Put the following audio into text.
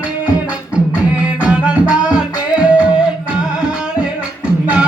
நன்னே நானே நானே.